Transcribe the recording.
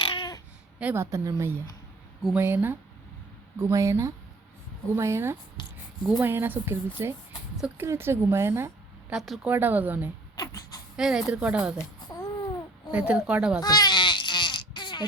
এই বাতানের মাইয়া, ঘুমাইয়ে না, ঘুমাইয়ে না, ঘুমাইয়ে না, ঘুমাইয়ে না, চোখের ভিতরে, চোখের ভিতরে ঘুমায় না। রাত্রের কয়টা বাজে অনেক? এই রাতের কটা বাজে? রাতের কটা বাজে?